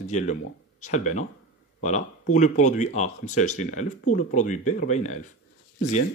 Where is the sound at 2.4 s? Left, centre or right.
Left.